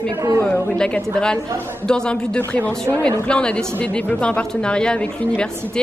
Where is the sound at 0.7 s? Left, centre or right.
Centre.